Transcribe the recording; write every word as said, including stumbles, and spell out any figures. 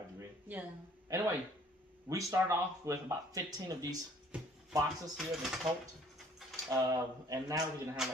Degree. Yeah. Anyway, we start off with about fifteen of these boxes here, this tote. Uh, and now we're gonna have.